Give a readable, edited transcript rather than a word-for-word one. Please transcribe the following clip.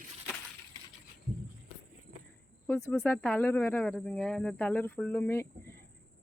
புதுசு புதுசாக தளிர் வேறு வருதுங்க. அந்த தளிர் ஃபுல்லுமே.